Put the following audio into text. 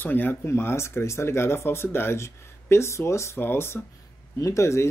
Sonhar com máscara está ligado à falsidade. Pessoas falsas muitas vezes.